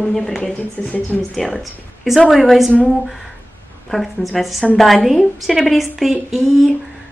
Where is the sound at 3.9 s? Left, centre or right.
Centre.